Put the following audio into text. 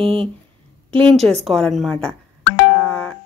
Clean చేసుకోవాలన్నమాట.